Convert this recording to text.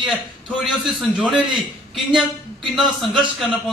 ऐ, थोह्ड़ी उसी संजोने लेई कि'यां किन्ना संघर्ष करना पौंदा।